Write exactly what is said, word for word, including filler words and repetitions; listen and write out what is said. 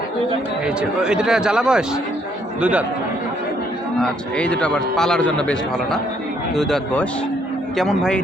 এই যে ও, এই দুটা জ্বালা বয়স দুই দাঁত। আচ্ছা, এই দুটো আবার পালার জন্য বেশ ভালো না? দুই দাঁত বয়স। কেমন ভাই?